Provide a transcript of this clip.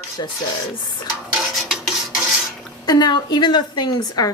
This is. And now, even though things are